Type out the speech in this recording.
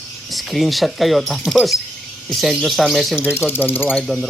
Screenshot kayo tapos isend nyo sa messenger ko, Don Ruay, Don.